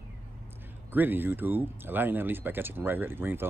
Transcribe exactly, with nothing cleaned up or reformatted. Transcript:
Greetings, YouTube. Lion Unleashed back at you from right here at the Green Thumb.